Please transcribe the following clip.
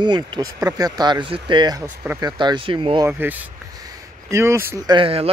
Muito os proprietários de terra, os proprietários de imóveis e os